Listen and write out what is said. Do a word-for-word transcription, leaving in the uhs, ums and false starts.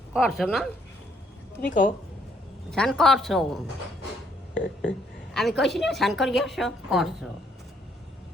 করছো না? তুমি কও। স্নান করছো, আমি কইছি না স্নান করে গেছো, করছো।